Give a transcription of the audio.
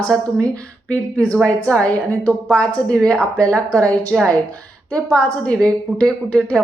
असा तुम्ही पीठ भिजवायचा आहे आणि तो 5 दिवे आपल्याला करायचे आहेत. ते 5 दिवे कुठे कुठे ठेवायचे.